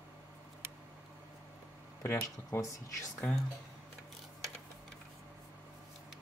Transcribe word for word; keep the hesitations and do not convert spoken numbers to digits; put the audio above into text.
Пряжка классическая.